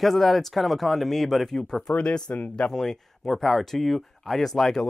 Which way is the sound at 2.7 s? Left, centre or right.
Centre.